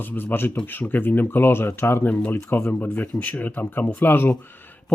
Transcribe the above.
Sobie zobaczyć tą kieszonkę w innym kolorze, czarnym, oliwkowym bądź w jakimś tam kamuflażu.